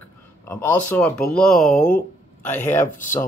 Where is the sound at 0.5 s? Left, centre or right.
Centre.